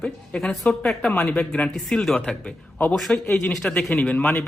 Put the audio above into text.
এখানে ছোট্ট একটা money back guarantee seal দেওয়া থাকবে। অবশ্যই এই জিনিসটা দেখে নেবেন, মানি।